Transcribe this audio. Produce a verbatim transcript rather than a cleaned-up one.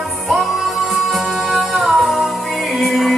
For me.